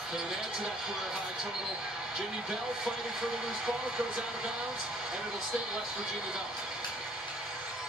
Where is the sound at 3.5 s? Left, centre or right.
Centre.